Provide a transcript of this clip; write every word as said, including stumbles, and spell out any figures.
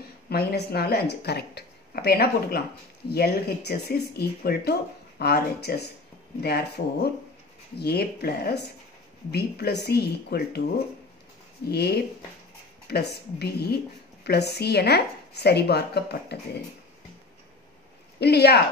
Minus நாலு, அஞ்சு. Correct. அப்போ என்ன போட்டுக்கலாம்? L H S is equal to R H S. Therefore A plus B plus C equal to A plus B plus C என சரிபார்க்கப்பட்டது, இல்லையா?